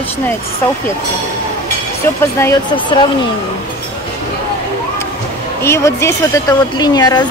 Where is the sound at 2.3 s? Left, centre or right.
Centre.